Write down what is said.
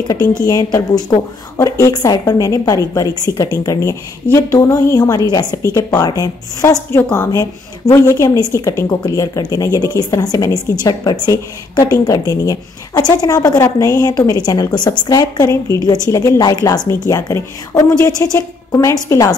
Cutting की है तरबूज को और एक साइड पर मैंने बारीक बारीक सी कटिंग करनी है। ये दोनों ही हमारी रेसिपी के पार्ट हैं। फर्स्ट जो काम है वो ये कि हमने इसकी कटिंग को क्लियर कर देना है। ये देखिए इस तरह से मैंने इसकी झटपट से कटिंग कर देनी है। अच्छा जनाब, अगर आप नए हैं तो मेरे चैनल को सब्सक्राइब करें, वीडियो अच्छी लगे लाइक लाजमी किया करें और मुझे अच्छे अच्छे कमेंट्स भी लाजमी।